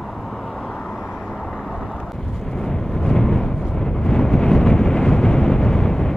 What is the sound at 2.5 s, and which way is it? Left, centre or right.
Vehicle, centre.